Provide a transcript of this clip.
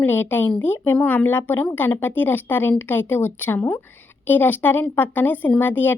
Late అయింది. మేము అమలాపురం గణపతి రెస్టారెంట్కి అయితే వచ్చాము. ఈ రెస్టారెంట్ పక్కనే సినిమా థియేటర్.